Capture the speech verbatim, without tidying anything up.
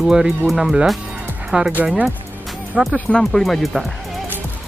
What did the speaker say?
dua ribu enam belas, harganya seratus enam puluh lima juta.